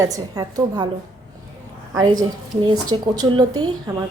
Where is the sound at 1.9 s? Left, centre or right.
Centre.